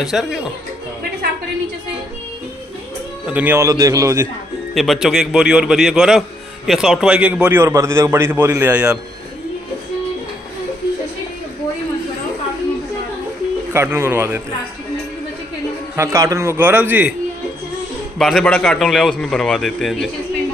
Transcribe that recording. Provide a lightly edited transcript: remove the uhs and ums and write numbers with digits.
Sir क्यों बेटे साफ करिए नीचे से। दुनिया वालों देख लो जी, ये बच्चों की एक बोरी और भरी है। गौरव ये सॉफ्ट वाई की एक बोरी और भर दी, देखो बड़ी सी बोरी ले आया यार। कार्टून भरवा देते हैं। हाँ कार्टून, गौरव जी बाहर से बड़ा कार्टून ले आओ, उसमें भरवा देते हैं जी।